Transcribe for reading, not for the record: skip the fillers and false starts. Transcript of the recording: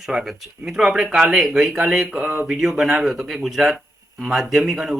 સ્વાગત છે. મિત્રો, આપણે ગઈકાલે એક વિડીયો બનાવ્યો હતો કે ગુજરાત માધ્યમિક અને